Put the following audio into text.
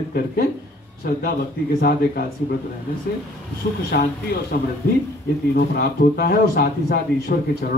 करके श्रद्धा भक्ति के साथ एकादशी व्रत रहने से सुख, शांति और समृद्धि ये तीनों प्राप्त होता है और साथ ही साथ ईश्वर के चरणों।